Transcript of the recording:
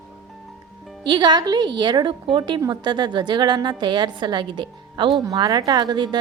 ಈಗಾಗಲೇ 2 ಕೋಟಿ ಮೊತ್ತದ ಧ್ವಜಗಳನ್ನು ತಯಾರಿಸಲಾಗಿದೆ. ಅವು ಮಾರಾಟ ಆಗದಿದ್ದರೆ.